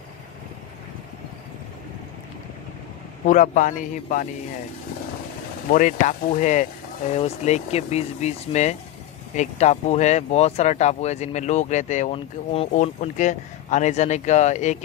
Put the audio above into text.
पूरा पानी ही पानी है। बड़े टापू है उस लेक के बीच बीच में एक टापू है, बहुत सारा टापू है जिनमें लोग रहते हैं। उनके आने जाने का एक।